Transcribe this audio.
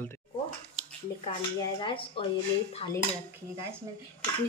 को निकाल लिया है गाइस और ये मेरी थाली में रखी है गाइस। मैं कितनी।